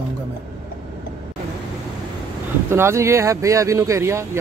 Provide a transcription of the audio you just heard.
आऊँगा मैं। तो नाज़रीन ये है बे एवेन्यू का एरिया।